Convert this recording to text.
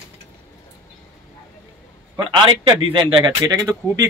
এখন আরেকটা ডিজাইন দেখাচ্ছি, এটা কিন্তু খুবই